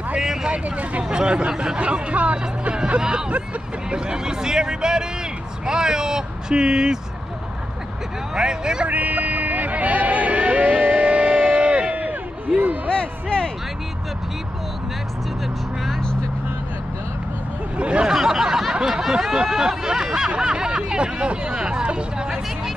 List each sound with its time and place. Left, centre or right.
0.2 s vehicle: centre
0.5 s speech: right
1.0 s speech: right
1.8 s speech: right
8.4 s speech: centre
8.8 s a sound: right
12.9 s music: left
17.7 s speech: right
18.1 s a sound: centre
19.3 s speech: centre